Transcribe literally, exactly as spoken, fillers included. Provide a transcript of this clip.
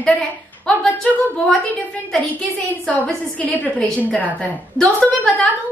है और बच्चों को बहुत ही डिफरेंट तरीके से इन सर्विसेज के लिए प्रिपरेशन कराता है। दोस्तों, मैं बता दूं।